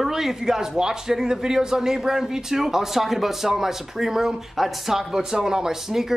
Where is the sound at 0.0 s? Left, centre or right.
Centre.